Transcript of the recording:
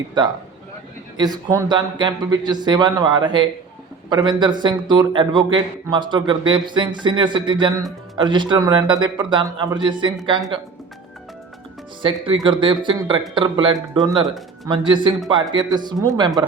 کیتا۔ اس خون دان کیمپ وچ سیوا نبھا رہے پروندر سنگھ تور advocate، master Gurdev Singh, senior citizen register Morinda دے Pradhan Amarjeet Singh king, secretary Gurdev Singh, director blood donor Manjeet Singh Bhatia تے سموہ ممبر۔